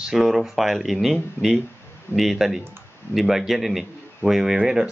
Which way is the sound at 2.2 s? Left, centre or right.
Centre.